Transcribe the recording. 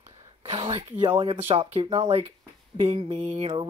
Kind of like yelling at the shopkeeper, not like being mean or